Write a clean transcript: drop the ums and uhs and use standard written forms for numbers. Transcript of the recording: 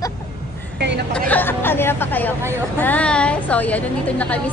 Kanina pa kayo. Kanina pa kayo. Hi! So, yan. Nandito na kami.